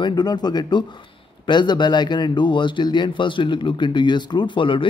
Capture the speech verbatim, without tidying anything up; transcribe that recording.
And do not forget to press the bell icon and do watch till the end. First we'll look, look into U S crude, followed by